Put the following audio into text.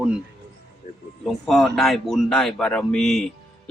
หลวงพ่อได้บุญได้บารมี